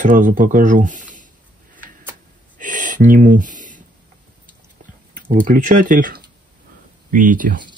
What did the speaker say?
Сразу покажу. Сниму выключатель. Видите,